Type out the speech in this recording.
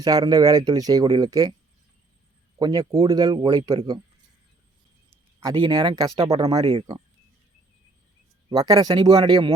சார்ந்த வேலை தொழில் செய்யக்கூடியவர்களுக்கு கொஞ்சம் கூடுதல் உழைப்பு இருக்கும். அதிக நேரம் கஷ்டப்படுற மாதிரி இருக்கும். வக்கர சனி பகவானுடைய.